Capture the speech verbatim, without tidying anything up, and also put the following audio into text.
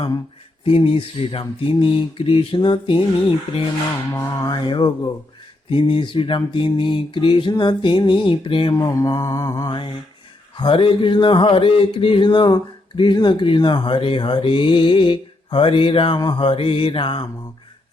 তিনি শ্রীরাম, তিনি কৃষ্ণ, তিনি প্রেমময় গো। তিনি শ্রীরাম, তিনি কৃষ্ণ, তিনি প্রেমময়। হরে কৃষ্ণ হরে কৃষ্ণ কৃষ্ণ কৃষ্ণ হরে হরে, হরে রাম হরে রাম।